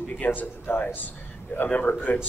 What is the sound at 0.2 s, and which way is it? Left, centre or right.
Speech, left.